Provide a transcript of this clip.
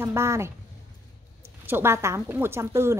130 này. Chậu 38 cũng 140 này.